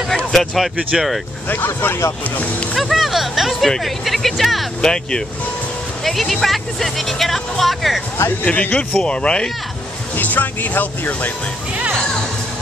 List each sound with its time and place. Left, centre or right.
0.1 s a sound: centre
1.5 s speech: left
2.8 s music: centre
3.8 s speech: centre
4.8 s speech: centre
8.5 s speech: left
10.1 s speech: left